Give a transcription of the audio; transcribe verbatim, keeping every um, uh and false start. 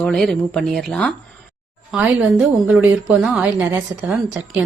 தோலையும் remove பண்ணிடலாம். Oil வந்து உங்களுடைய விருப்பம் தான். ஆயில் நிறையா சேர்த்தா தான் சட்னி.